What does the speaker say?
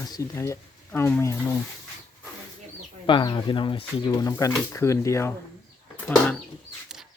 ຊິໄດ້ເອົາแม่ลงป่าพี่น้อง สิอยู่นำกันอีกคืนเดียวเท่านั้น.